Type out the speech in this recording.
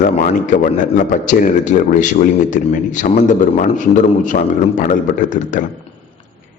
மாணிக்க வண்ணர், நல்ல பச்சை நிறத்தில் இருக்கக்கூடிய சிவலிங்க திருமேனி. சம்பந்த பெருமானும் சுந்தரமூர்த்தி சுவாமிகளும் பாடல் பெற்ற திருத்தலம்.